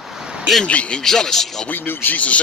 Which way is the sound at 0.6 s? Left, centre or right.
Left.